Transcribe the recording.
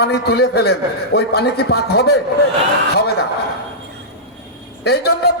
পানি তুলে ফেলেন, ওই পানি কি পাক হবে? হবে না। এই জন্য।